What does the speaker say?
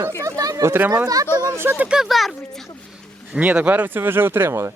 Отримали? Сказати вам, що таке вервиця. Ні, так вервицю ви вже отримали.